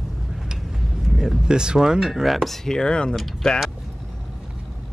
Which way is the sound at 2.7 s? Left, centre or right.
Centre.